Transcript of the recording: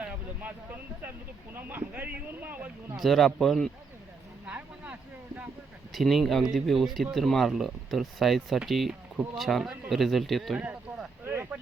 जर आपण थिनिंग अगदी व्यवस्थित जर मारलं तर साईजसाठी खूप छान रिझल्ट येतो आहे.